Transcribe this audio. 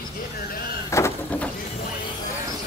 Getting her done. 2.8 laps.